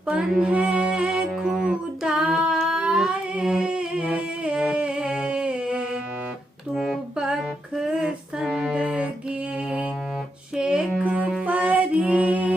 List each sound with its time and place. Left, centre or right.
0.3 s music: centre
2.6 s humming: centre
3.4 s music: centre
8.8 s music: right
10.6 s music: centre